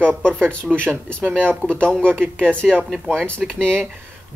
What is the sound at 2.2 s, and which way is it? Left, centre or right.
Speech, right.